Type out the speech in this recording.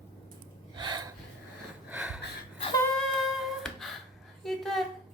Yeter.